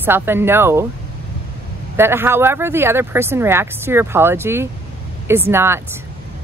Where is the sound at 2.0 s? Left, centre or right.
Centre.